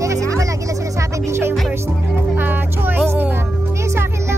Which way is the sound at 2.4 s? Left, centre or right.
Right.